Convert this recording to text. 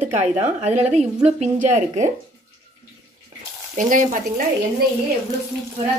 காய் தான், அதனால தான் இவ்வளோ பிஞ்சாக இருக்குது. வெங்காயம் பார்த்தீங்களா எண்ணெயிலேயே எவ்வளோ சூப்பராக